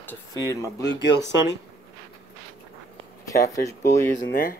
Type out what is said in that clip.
To feed my bluegill sunny. Catfish bully is in there.